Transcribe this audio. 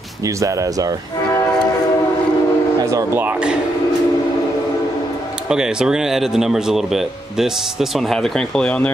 Use that as our block. Okay, so we're gonna edit the numbers a little bit. This one had the crank pulley on there.